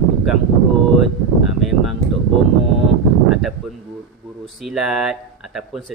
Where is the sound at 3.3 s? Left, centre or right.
Centre.